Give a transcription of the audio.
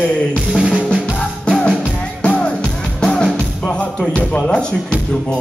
Багато є балачок і думок.